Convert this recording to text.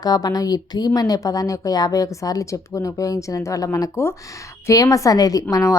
మనం ఈ డ్రీమ్ అనే పదాన్ని ఒక 51 సార్లు చెప్పుకుని ఉపయోగించినందువల్ల మనకు ఫేమస్ అనేది మనం.